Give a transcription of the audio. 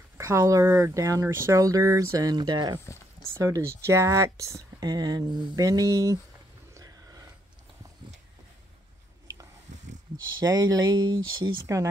Collar down her shoulders, and so does Jax and Benny. Shaylee, she's gonna